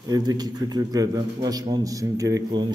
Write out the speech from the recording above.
Evdeki kötülüklerden ulaşmanız için gerekli olan